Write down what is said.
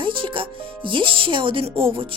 Зайчика є ще один овоч.